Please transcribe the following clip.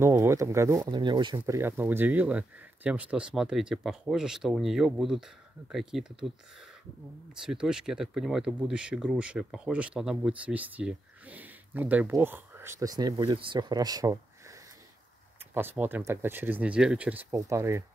Но в этом году она меня очень приятно удивила тем, что, смотрите, похоже, что у нее будут какие-то тут цветочки, я так понимаю, это будущие груши. Похоже, что она будет цвести. Ну, дай бог, что с ней будет все хорошо. Посмотрим тогда через неделю, через полторы.